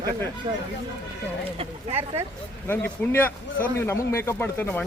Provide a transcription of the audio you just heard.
ಯಾರು ಸರ್? ನನಗೆ ಪುಣ್ಯ ಸರ್, ನೀವು ನಮಗೆ ಮೇಕಪ್ ಮಾಡ್ತಾರೆ ನಮ್ಮ.